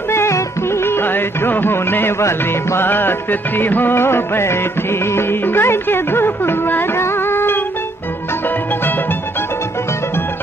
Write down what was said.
बैठी। हाय जो होने वाली बात थी हो बैठी। गजब हुआ राम।